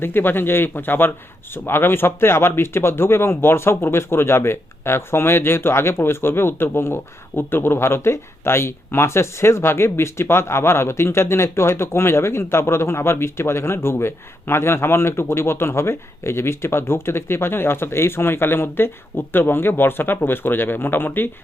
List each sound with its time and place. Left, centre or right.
0.0 s speech: left